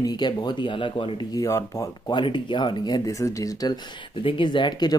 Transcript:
Unique है, बहुत ही आला क्वालिटी की, और बहुत क्वालिटी क्या होनी है, this is digital. The thing is that कि जब